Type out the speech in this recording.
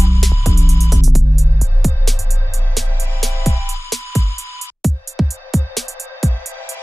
(no speech)